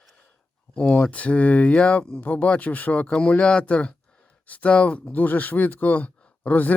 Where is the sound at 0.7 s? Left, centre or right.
Centre.